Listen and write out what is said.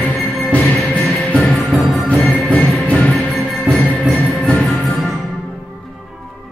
(no speech)